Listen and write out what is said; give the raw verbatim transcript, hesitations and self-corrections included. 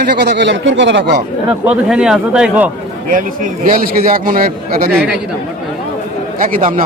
কথা কইলাম, তোর কথাটা ক। এটা কতখানি আছে তাই ক। বিয়াল্লিশ কেজি এক মনে হয় এটা নিয়ে। একই দাম না।